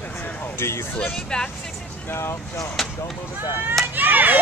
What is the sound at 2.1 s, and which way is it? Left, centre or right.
Speech, left.